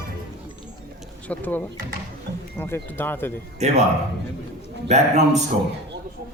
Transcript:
সত্য বাবা, আমাকে একটু দাঁড়াতে দে। এবার ব্যাকগ্রাউন্ড স্কোর।